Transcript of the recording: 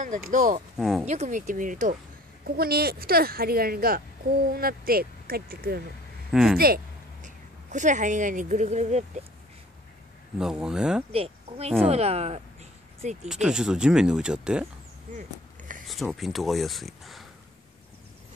なんだけど、よく見てみると、ここに太い針金がこうなって帰ってくるの。そして細い針金にぐるぐるぐるって。なるほどね。で、ここにソーラーついていて、ちょっと地面に置いちゃって。うん。そっちの方がピントが合いやすい。